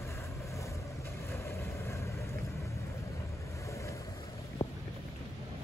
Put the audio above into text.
(no speech)